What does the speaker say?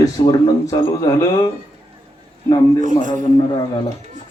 वर्णन चालू झालं, नामदेव महाराजांना राग आला.